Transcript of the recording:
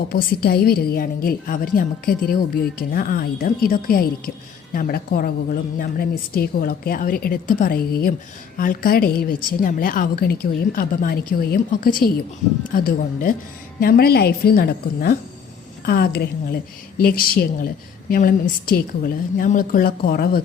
ഓപ്പോസിറ്റായി വരികയാണെങ്കിൽ അവർ നമുക്കെതിരെ ഉപയോഗിക്കുന്ന ആയുധം ഇതൊക്കെയായിരിക്കും. നമ്മുടെ കുറവുകളും നമ്മുടെ മിസ്റ്റേക്കുകളൊക്കെ അവർ എടുത്തു പറയുകയും ആൾക്കാരുടെ ഇടയിൽ വെച്ച് നമ്മളെ അവഗണിക്കുകയും അപമാനിക്കുകയും ഒക്കെ ചെയ്യും. അതുകൊണ്ട് നമ്മുടെ ലൈഫിൽ നടക്കുന്ന ആഗ്രഹങ്ങൾ, ലക്ഷ്യങ്ങൾ, നമ്മളെ മിസ്റ്റേക്കുകൾ, നമ്മൾക്കുള്ള കുറവ്.